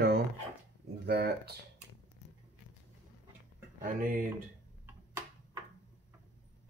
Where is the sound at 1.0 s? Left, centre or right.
Right.